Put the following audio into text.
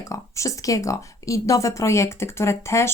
Wszystkiego. I nowe projekty, które też